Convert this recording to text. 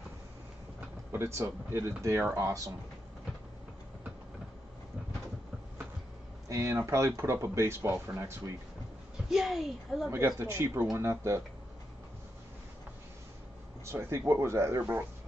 But they are awesome. And I'll probably put up a baseball for next week. Yay! I love I got the baseball. cheaper one, not the... So I think, what was that there, bro?